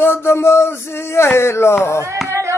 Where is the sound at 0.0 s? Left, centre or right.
Left.